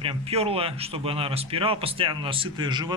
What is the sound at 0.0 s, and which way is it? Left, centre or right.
Speech, centre.